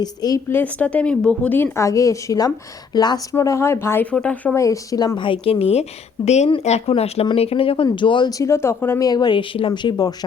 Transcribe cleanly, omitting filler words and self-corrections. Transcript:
এই প্লেসটাতে আমি বহুদিন আগে এসেছিলাম, লাস্ট মনে হয় ভাইফোঁটার সময় এসেছিলাম ভাইকে নিয়ে, দেন এখন আসলাম। মানে এখানে যখন জল ছিল তখন আমি একবার এসেছিলাম সেই বর্ষা।